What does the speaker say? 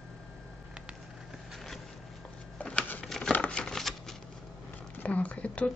Так, і тут.